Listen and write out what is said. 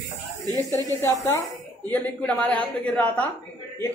तो इस तरीके से आपका ये लिक्विड हमारे हाथ पे गिर रहा था। ये।